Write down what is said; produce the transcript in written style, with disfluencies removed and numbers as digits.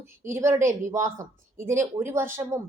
ഇരുവരുടെയും വിവാഹം. ഇതിന് ഒരു വർഷം മുമ്പ്.